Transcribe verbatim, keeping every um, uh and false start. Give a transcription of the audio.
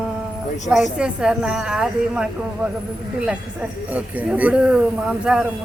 వయసే సార్ నా అది మాకు ఒక బిడ్డ లెక్క సార్. ఓకే. ఇప్పుడు మాంసాహారం.